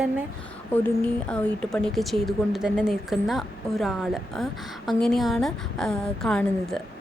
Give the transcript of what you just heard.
തന്നെ ഒതുങ്ങി വീട്ടുപണിയൊക്കെ ചെയ്തുകൊണ്ട് തന്നെ നിൽക്കുന്ന ഒരാൾ, അങ്ങനെയാണ് കാണുന്നത്.